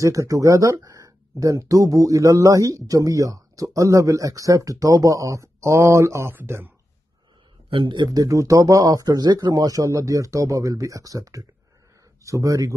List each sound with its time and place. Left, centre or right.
0.0 s speech: right
7.7 s a man's voice: right
8.1 s speech: right
9.6 s speech: right